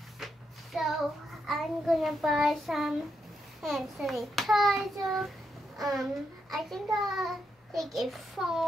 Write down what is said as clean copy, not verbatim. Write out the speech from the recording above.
So I'm gonna buy some hand sanitizer. I think I'll take a phone.